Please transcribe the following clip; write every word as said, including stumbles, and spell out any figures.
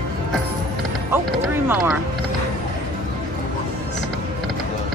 Oh, three more.